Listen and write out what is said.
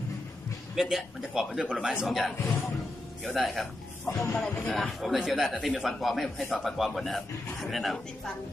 เม็ดเนี้ยมันจะประกอบไปด้วยผลไม้สองอย่างเคี้ยวได้ครับ อมอะไรไม่ได้นะ ผมได้เคี้ยวได้แต่ที่มีฟันปลอมให้ถอดฟันปลอมหมดนะครับแนะนำ ติดฟัน